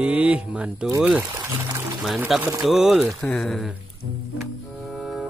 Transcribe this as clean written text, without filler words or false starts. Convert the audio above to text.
Ih, mantul. Mantap betul.